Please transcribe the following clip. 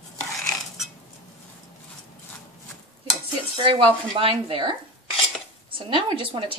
You can see it's very well combined there. So now we just want to